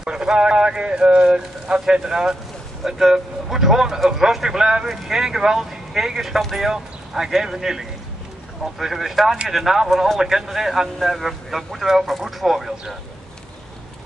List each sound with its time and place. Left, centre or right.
0.0 s speech: centre